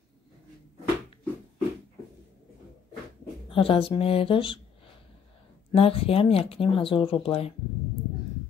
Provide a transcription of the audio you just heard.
Размераш, нархиам 1500 рублай.